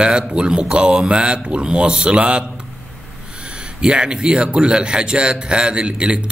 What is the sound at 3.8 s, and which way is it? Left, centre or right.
Speech, centre.